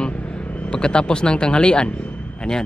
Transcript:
Pagkatapos ng tanghalian. Ganyan.